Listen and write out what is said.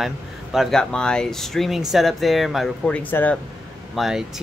But I've got my streaming setup there, my recording setup, my